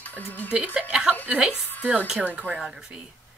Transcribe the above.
They still killing choreography.